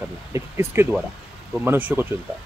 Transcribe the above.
करना। देखिए किसके द्वारा, तो मनुष्य को चुनता है।